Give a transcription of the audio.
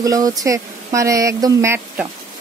এগুলো হচ্ছে মানে একদম ম্যাটটা।